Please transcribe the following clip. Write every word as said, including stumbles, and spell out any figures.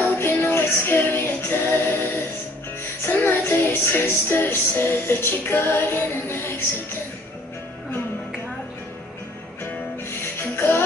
Hope you know it's scary to death. The night that your sister said that you got in an accident. Oh my god. And God.